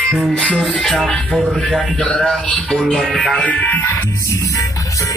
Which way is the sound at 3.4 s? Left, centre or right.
Left.